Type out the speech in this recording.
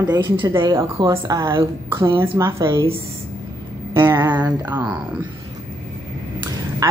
Foundation today, of course, I cleansed my face and I